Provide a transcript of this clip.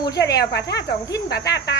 ใช่แล้วภาษาท้องถิ่นภาษาใต้